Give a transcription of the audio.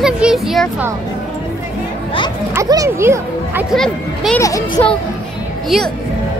Have used your phone. What? I could have made an intro. You.